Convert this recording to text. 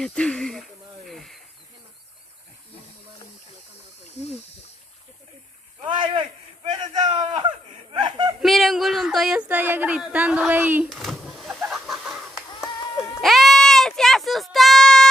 Miren, Wilson todavía está ya gritando, güey. ¡Eh! ¡Se asustó!